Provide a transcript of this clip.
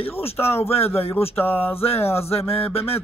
יראו שאתה עובד ויראו שאתה זה, אז הם באמת.